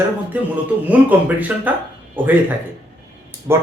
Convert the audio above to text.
মধ্যে মূলত মূল কম্পিটিশনটা হয়ে থাকে।